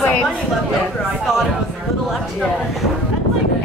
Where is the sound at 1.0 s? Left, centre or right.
Centre.